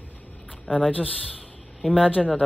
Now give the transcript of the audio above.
And I just imagine that.